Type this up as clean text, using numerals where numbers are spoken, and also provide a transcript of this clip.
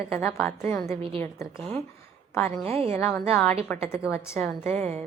இருக்கிறதா பார்த்து வந்து வீடியோ எடுத்திருக்கேன். பாருங்கள், இதெல்லாம் வந்து ஆடிப்பட்டத்துக்கு வச்ச வந்து.